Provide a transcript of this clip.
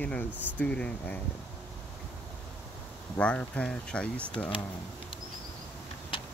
Being a student at Briarpatch, I used to.